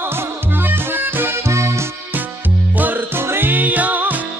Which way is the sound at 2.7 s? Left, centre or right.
Right.